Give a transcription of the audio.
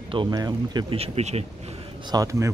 तो मैं उनके पीछे पीछे साथ में।